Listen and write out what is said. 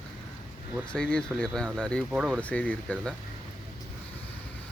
ஒரு செய்தியை சொல்லிடுறேன், அதில் அறிவிப்போட ஒரு செய்தி இருக்குது அதில்.